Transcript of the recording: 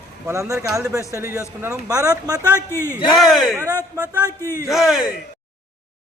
వాళ్ళందరికీ all the best తెలియజేసుకుంటున్నాం. భారత్ మాతాకి జై! భారత్ మాతాకి జై!